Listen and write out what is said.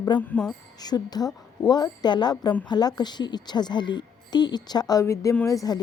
ब्रह्म शुद्ध व त्याला ब्रह्माला कशी इच्छा झाली? ती इच्छा अविद्येमुळे झाली.